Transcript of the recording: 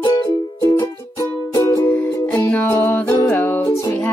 And all the roads we have.